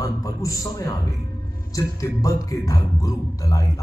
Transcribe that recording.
पर उस समय आ गई जब तिब्बत के धर्मगुरु दलाई।